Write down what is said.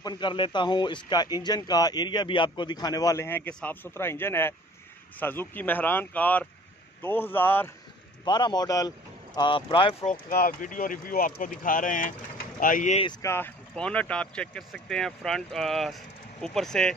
Open कर लेता हूँ। इसका इंजन का एरिया भी आपको दिखाने वाले हैं कि साफ़ सुथरा इंजन है। Suzuki Mehran car 2012 model बराए फ़रोख्त का वीडियो रिव्यू आपको दिखा रहे हैं। ये इसका बोनट आप चेक कर सकते हैं, फ्रंट ऊपर से।